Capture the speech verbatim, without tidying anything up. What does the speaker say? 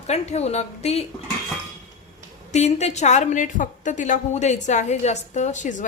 झाकण ठेवून अगदी तीन ते चार मिनिट फक्त तिला होऊ द्यायचं आहे, जास्त शिजवायचं.